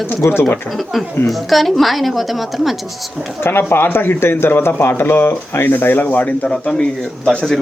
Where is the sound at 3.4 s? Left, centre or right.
Left.